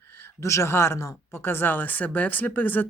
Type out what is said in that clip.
Дуже гарно показали себе в сліпих.